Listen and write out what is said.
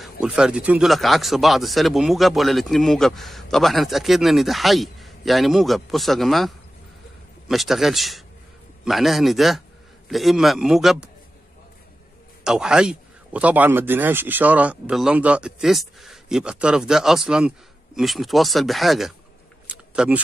والفردتين دولك عكس بعض، سالب وموجب ولا الاتنين موجب؟ طبعا إحنا اتاكدنا ان ده حي يعني موجب. بصوا يا جماعة ما اشتغلش، معناها ان ده لا اما موجب أو حي، وطبعا ما اديناهاش إشارة باللندا ال test، يبقى الطرف ده أصلا مش متوصل بحاجة. طب.